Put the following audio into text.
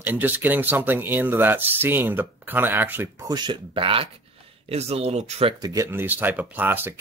And just getting something into that seam to kind of actually push it back is the little trick to getting these type of plastic